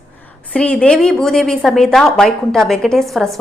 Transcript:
Sridevi Bhudevi Sametha Vaikuntha Venkateswara.